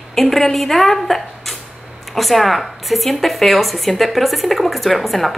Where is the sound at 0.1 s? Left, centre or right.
Centre.